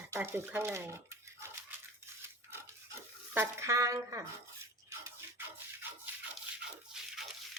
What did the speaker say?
ตัดจุดข้างใน ตัดข้างค่ะ